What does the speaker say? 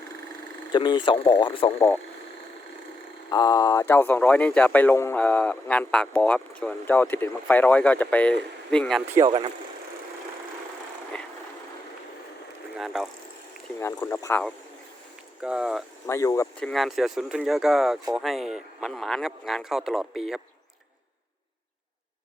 จะมี2บ่อครับ2บ่อ เจ้า200นี่จะไปลง งานปากบ่อครับ ส่วนเจ้าทีเด็ดบั้งไฟร้อยก็จะไปวิ่งงานเที่ยวกันครับ เนี่ย ทีมงานเรา ทีมงานคุณภาพครับ ก็มาอยู่กับทีมงานเสียศูนย์ทุนเยอะก็ขอให้มันหมานครับ งานเข้าตลอดปีครับ